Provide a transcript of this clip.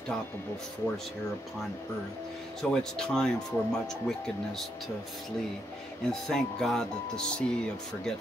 Unstoppable force here upon earth. So it's time for much wickedness to flee. And thank God that the sea of forgetfulness.